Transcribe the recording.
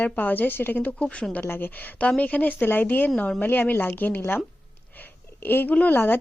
পাওয়া যায়, সেটা কিন্তু খুব সুন্দর লাগে। তো আমি এখানে সেলাই দিয়ে নর্মালি আমি লাগিয়ে নিলাম। এইগুলো লাগাতে।